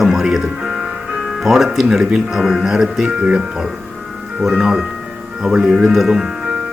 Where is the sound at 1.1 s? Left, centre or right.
Centre.